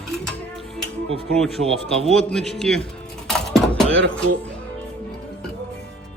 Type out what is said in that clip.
Повкручував тавотнички зверху.